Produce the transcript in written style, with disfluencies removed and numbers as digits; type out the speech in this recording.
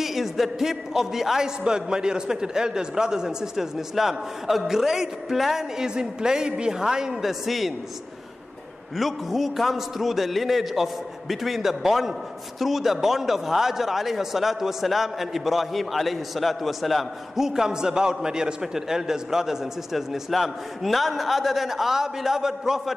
Is the tip of the iceberg, my dear respected elders, brothers and sisters in Islam. A great plan is in play behind the scenes. Look who comes through the lineage of, between the bond, through the bond of Hajar alayhi salatu wasalam and Ibrahim alayhi salatu wasalam. Who comes about, my dear respected elders, brothers and sisters in Islam? None other than our beloved Prophet.